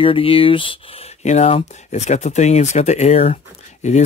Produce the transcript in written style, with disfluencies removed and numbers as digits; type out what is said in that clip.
To use, you know, it's got the thing, it's got the air. It is.